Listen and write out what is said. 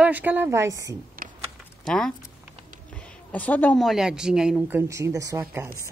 Eu acho que ela vai sim, tá? É só dar uma olhadinha aí num cantinho da sua casa.